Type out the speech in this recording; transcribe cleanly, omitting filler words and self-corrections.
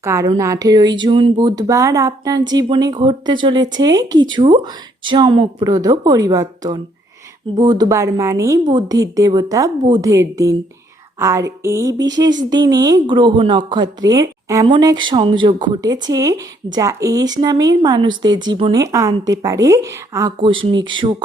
কারণ 18ই জুন বুধবার আপনার জীবনে ঘটতে চলেছে কিছু চমকপ্রদ পরিবর্তন। বুধবার মানেই বুদ্ধির দেবতা বুধের দিন। আর এই বিশেষ দিনে গ্রহ নক্ষত্রের এমন এক সংযোগ ঘটেছে যা এস নামের মানুষদের জীবনে আনতে পারে আকস্মিক সুখ।